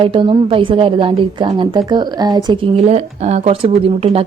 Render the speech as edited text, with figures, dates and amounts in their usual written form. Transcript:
ആയിട്ടൊന്നും പൈസ കരുതാണ്ടിരിക്കുക, അങ്ങനത്തെ ഒക്കെ ചെക്കിങ്ങിൽ കുറച്ച് ബുദ്ധിമുട്ടുണ്ടാക്കും.